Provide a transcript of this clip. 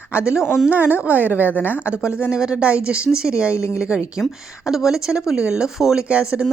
അതിൽ ഒന്നാണ് വയറുവേദന. അതുപോലെ തന്നെ ഇവരുടെ ഡൈജഷൻ ശരിയായില്ലെങ്കിൽ കഴിക്കും. അതുപോലെ ചില പുല്ലുകളിൽ ഫോളിക് ആസിഡ് എന്ന്